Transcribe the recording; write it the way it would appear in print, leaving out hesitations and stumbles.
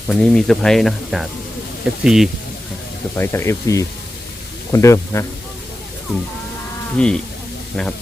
วันนี้มีเซอร์ไพรส์นะจาก FC เซอร์ไพรส์จาก FC คนเดิมนะ คุณ พี่ นะครับ